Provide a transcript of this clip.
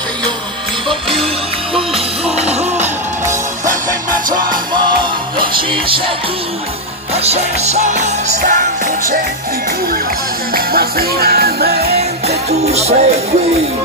Io non vivo più, perché in mezzo al mondo ci sei tu, e se sono stanco c'entri tu, ma finalmente tu sei qui.